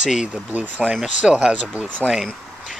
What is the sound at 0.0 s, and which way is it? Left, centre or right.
Speech, centre.